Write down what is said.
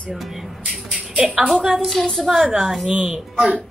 よね。アボカドソースバーガーに、はい。